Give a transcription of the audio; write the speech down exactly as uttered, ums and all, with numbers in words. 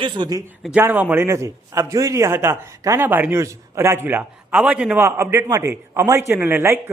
સુધી જાણવા મળી નથી. આપ જોઈ રહ્યા હતા કાનાબાર ન્યૂઝ, રાજુલા. આવા જ નવા અપડેટ માટે અમારી ચેનલને લાઇક.